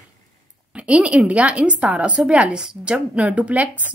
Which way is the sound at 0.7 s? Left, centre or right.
Right.